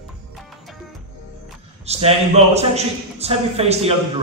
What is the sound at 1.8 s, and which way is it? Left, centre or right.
A man's voice, centre.